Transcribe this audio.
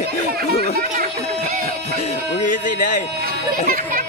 Mungisi dai.